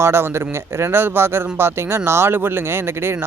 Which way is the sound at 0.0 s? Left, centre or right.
Right.